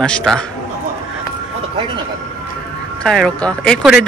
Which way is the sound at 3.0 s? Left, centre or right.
Centre.